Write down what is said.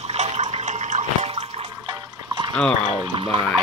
Oh my.